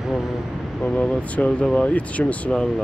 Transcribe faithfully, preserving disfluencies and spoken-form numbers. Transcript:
Baba, baba, çöldə var, it kimi sürərlər.